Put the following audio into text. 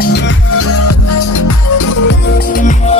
(no speech)